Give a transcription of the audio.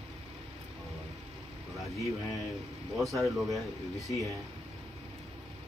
और राजीव हैं, बहुत सारे लोग हैं, ऋषि हैं।